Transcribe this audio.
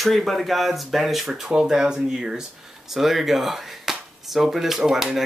Betrayed by the gods, banished for 12,000 years. So there you go. Let's open this. Oh, I didn't.